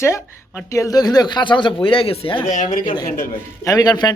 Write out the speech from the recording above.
আর টেল তো কিন্তু খাঁচা মাছা বইরা গেছে। হ্যাঁ, এটা আমেরিকান ফ্যান্টেল ভাই। আমেরিকান।